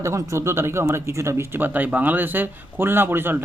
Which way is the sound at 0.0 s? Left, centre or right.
Right.